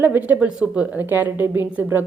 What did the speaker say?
vegetable soup, அந்த carrot, beans,